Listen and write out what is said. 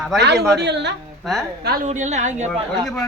கால் ஒடியல்னா? ஆ? கால் ஒடியல்னா யாரும் கேட்பாங்க? ஒடிஞ்சு போன.